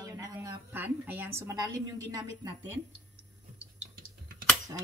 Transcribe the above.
Ng pan. Ayan, so malalim yung ginamit natin. So,